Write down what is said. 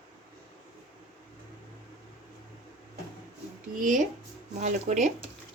দিয়ে ভালো করে।